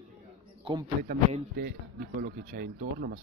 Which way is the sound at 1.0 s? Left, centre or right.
Right.